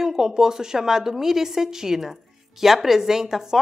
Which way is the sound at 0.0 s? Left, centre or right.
Centre.